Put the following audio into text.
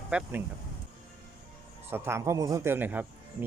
แป๊บหนึ่งครับ สอบถามข้อมูลเพิ่มเติมหน่อยครับ